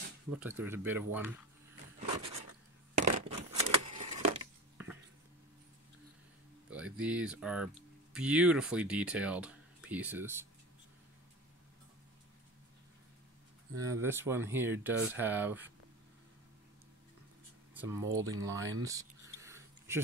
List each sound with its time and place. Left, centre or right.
0.4 s speech: centre
2.0 s a sound: centre
6.7 s speech: centre
13.7 s speech: centre
17.7 s speech: centre
18.8 s a sound: centre